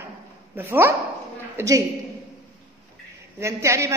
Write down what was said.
مفهوم؟ جيد. إذا التعليمة.